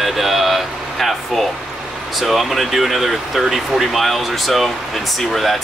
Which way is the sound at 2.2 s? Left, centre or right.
Centre.